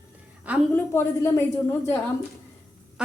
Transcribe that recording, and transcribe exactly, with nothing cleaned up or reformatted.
আমগুলো পরে দিলাম এই জন্য যে আম।